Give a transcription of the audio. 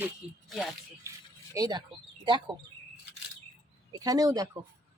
দেখি কি আছে। এই দেখো, দেখো এখানেও দেখো।